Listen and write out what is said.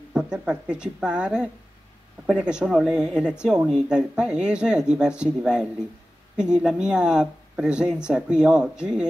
Poter partecipare a quelle che sono le elezioni del paese a diversi livelli. Quindi la mia presenza qui oggi.